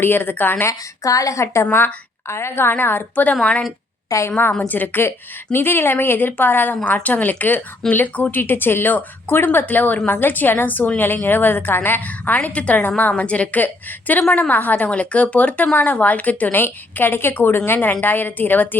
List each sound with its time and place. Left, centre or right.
0.0 s a woman's voice: left
0.7 s a woman's voice: left
1.7 s a woman's voice: left
16.6 s a woman's voice: left